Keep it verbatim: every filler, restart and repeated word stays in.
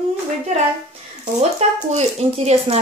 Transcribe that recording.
Выбирай. Вот такую интересную.